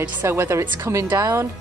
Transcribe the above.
So whether it's coming down